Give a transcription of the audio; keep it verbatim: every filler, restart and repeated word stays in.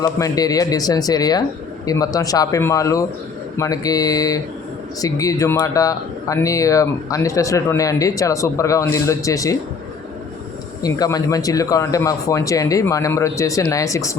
Development area, defence area. ఇది మొత్తం shopping mall, మనకి స్విగ్గీ, జొమాటో అన్ని అన్ని ఫెసిలిటీ ఉన్నాయండి. చాలా సూపర్గా ఉంది ఇల్లు వచ్చేసి. ఇంకా మంచి మంచి ఇల్లు కావాలంటే మాకు ఫోన్ చేయండి. మా నెంబర్ వచ్చేసి నైన్ సిక్స్.